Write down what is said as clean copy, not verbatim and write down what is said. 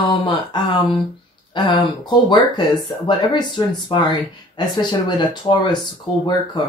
Co-workers, whatever is transpiring, especially with a Taurus co-worker.